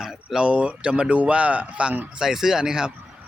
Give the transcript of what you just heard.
เราจะมาดูว่าฝั่งใส่เสื้อนี่ครับ